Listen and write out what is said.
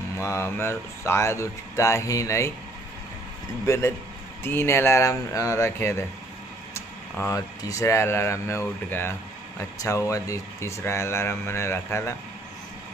मैं शायद उठता ही नहीं। मैंने 3 अलार्म रखे थे और तीसरा अलार्म में उठ गया। अच्छा हुआ तीसरा अलार्म मैंने रखा था।